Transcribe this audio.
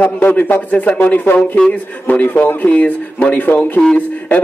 Happen both my pockets, it's like money, phone, keys, money, phone, keys, money, phone, keys.